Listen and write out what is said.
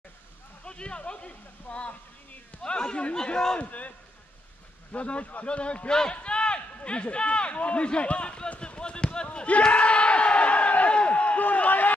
Środek, środek, bliżej, bliżej! Kurwa!